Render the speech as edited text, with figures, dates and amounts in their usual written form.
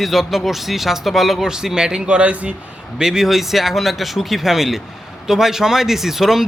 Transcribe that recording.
যত্ন করছি, স্বাস্থ্য ভালো করছি, ম্যাটিং করাইছি, বেবি হয়েছে, এখন একটা সুখী ফ্যামিলি। তো ভাই সময় দিছি, শ্রম।